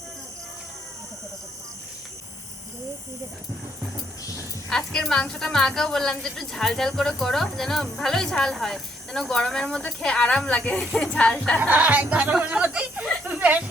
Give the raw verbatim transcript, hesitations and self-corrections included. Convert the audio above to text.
আজকের মাংসটা মাকেও বললাম যে একটু ঝাল ঝাল করে করো, যেন ভালোই ঝাল হয়, যেন গরমের মধ্যে খেয়ে আরাম লাগে ঝালটা। গরমের মধ্যেই।